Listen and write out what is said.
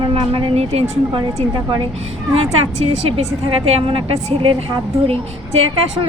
আমার মামারা নিয়ে টেনশন করে, চিন্তা করে। আমি চাচ্ছি যে সে বেঁচে থাকাতে এমন একটা ছেলের হাত ধরি যে একা আসলে।